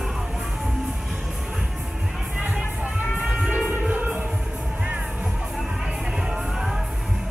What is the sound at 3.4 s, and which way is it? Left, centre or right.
Music, right.